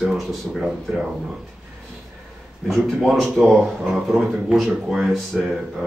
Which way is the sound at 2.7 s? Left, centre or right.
Centre.